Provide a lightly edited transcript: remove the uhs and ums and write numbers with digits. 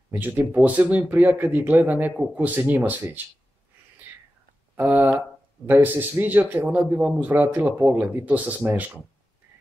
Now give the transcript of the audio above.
Međutim, posebno im prija kad ih gleda neko ko se njima sviđa. Da joj se sviđate, ona bi vam uzvratila pogled i to sa smeškom.